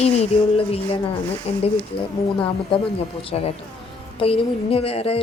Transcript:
ഈ വീഡിയോയിലുള്ള വില്ലനാണ് എന്റെ വീട്ടിലെ മൂന്നാമത്തെ മഞ്ഞപ്പൂച്ച കേട്ടോ. അപ്പോൾ ഇതിന് മുന്നേ വേറെ